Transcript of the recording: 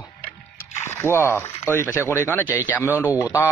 Wow, ơi phải xe con đi có nó chạy chậm luôn, đủ to.